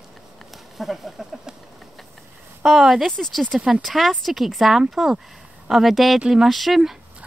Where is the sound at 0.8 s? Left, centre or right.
Centre.